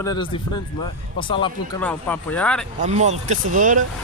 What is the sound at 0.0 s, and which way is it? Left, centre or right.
Speech, centre.